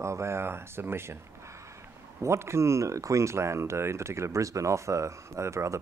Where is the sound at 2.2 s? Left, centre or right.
Right.